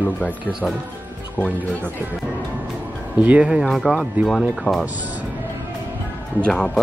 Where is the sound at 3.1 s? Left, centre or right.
Centre.